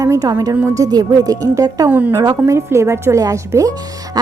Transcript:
আমি টমেটোর মধ্যে দেবো, এতে কিন্তু একটা অন্য রকমের ফ্লেভার চলে আসবে।